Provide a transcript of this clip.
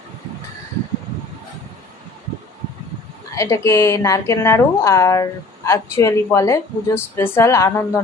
এটাকে নারকেল নাড়ু আর অ্যাকচুয়ালি বলে পুজো স্পেশাল আনন্দ।